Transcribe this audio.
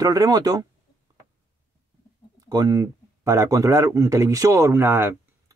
Remoto para controlar un televisor, una